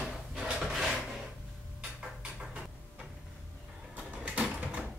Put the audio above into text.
(no speech)